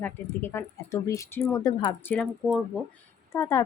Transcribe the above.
ঘাটের দিকে, কারণ এত বৃষ্টির মধ্যে ভাবছিলাম করব। তা।